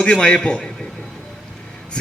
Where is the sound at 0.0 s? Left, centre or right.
Centre.